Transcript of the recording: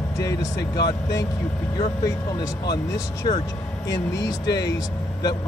Day to say, God, thank you for your faithfulness on this church in these days that.